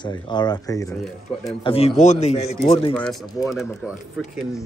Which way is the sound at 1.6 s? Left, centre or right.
Centre.